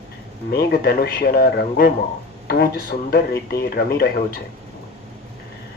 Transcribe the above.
મેઘધનુષ્યના રંગોમાં તું જ સુંદર રીતે રમી રહ્યો છે.